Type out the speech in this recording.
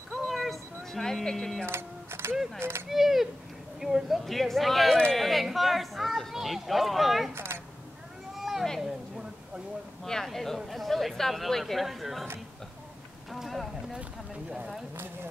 Cars. 5 pictures, y'all. Keep smiling. You were looking Keep smiling. Okay, cars. Keep going. Okay. Yeah, until it stops blinking. Oh, wow. Who knows how many times I was.